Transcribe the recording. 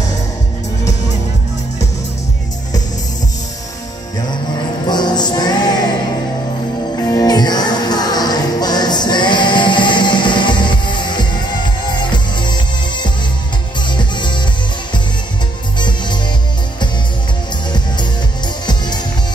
Jeg har en vred smag. Jeg har en vred smag.